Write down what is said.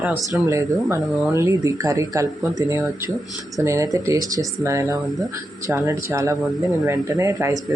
అవసరం లేదు, మనం ఓన్లీ ఇది కర్రీ కలుపుకొని తినేయవచ్చు. సో నేనైతే టేస్ట్ చేస్తున్నాను ఎలా ఉందో. చాలా అంటే చాలా బాగుంది. నేను వెంటనే రైస్.